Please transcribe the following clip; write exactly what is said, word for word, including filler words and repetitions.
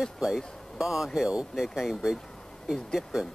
This place, Bar Hill, near Cambridge, is different.